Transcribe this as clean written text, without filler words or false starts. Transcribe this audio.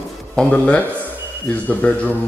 On the left is the bedroom.